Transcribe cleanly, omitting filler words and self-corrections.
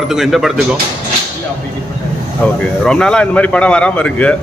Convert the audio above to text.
படத்துக்கும் இந்த படத்துக்கும் ஓகே, ரொம்ப நாளாக இந்த மாதிரி படம் வராமல் இருக்கு.